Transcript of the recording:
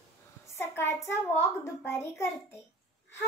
सकाळचा वॉक दुपारी करते.